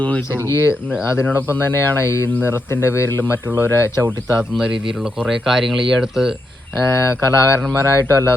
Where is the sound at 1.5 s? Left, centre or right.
Left.